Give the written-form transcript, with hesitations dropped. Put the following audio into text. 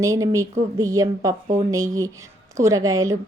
నేను మీకు బియ్యం, పప్పు, నెయ్యి, కూరగాయలు.